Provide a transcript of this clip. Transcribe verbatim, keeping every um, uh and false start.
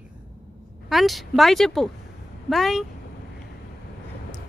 Ansh bye చెప్పు, bye.